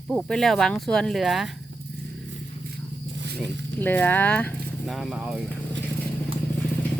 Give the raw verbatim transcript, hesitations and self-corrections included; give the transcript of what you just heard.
ปลูกไปแล้วบางส่วนเหลือ นู่น เหลือ น้ามาเอาอีก